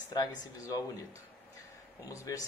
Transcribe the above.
Estraga esse visual bonito. Vamos ver.